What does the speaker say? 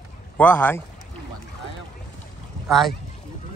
Quá hả? Ai?